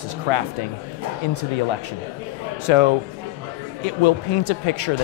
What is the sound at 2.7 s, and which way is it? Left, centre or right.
Speech, left.